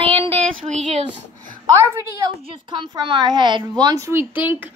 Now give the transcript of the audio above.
This, our videos just come from our head. Once we think